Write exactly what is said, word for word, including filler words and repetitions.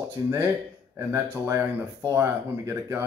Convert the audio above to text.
In there, and that's allowing the fire, when we get it going,